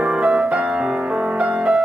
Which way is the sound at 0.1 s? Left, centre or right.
Centre.